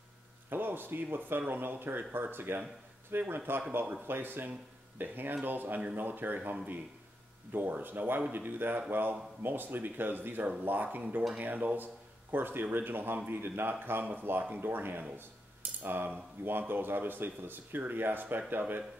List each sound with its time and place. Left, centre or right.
0.5 s a man's voice: right